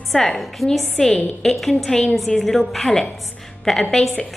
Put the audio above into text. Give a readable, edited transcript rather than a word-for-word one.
So, can you see it contains these little pellets that are basically